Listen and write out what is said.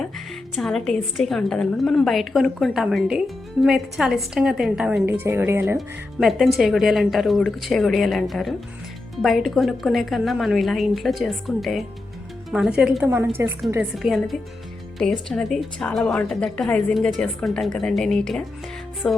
చాలా టేస్టీగా ఉంటుంది అనమాట. మనం బయట కొనుక్కుంటామండి, మేమైతే చాలా ఇష్టంగా తింటామండి చేగుడియాలు. మెత్తని చేగుడియాలు అంటారు, ఉడుకు చేగుడియాలు అంటారు. బయట కొనుక్కునే కన్నా మనం ఇలా ఇంట్లో చేసుకుంటే మన చేతులతో మనం చేసుకున్న రెసిపీ అనేది టేస్ట్ అనేది చాలా బాగుంటుంది. దట్ హైజీన్గా చేసుకుంటాం కదండి నీట్గా. సో.